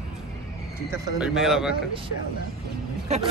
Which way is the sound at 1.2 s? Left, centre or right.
Centre.